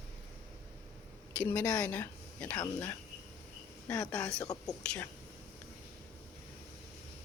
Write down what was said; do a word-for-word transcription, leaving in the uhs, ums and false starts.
กินไม่ได้นะ อย่าทำนะ หน้าตาสกปรกเชียว